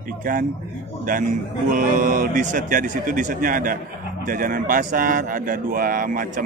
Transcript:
Ikan dan full dessert ya. Di situ dessertnya ada jajanan pasar, ada dua macam.